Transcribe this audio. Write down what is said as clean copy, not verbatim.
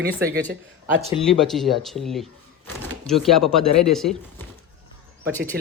Finish થઈ ગઈ છે. આ છેલ્લી બચી છે, આ છેલ્લી, જો કે આ પપ્પા દરાઈ દેશે પછી.